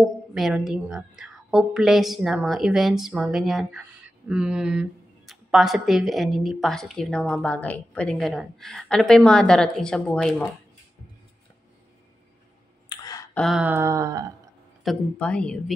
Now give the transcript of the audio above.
Meron ding hopeless na mga events, mga ganyan. Positive and hindi positive na mga bagay. Pwedeng ganun. Ano pa yung mga darating sa buhay mo? Tagumpay.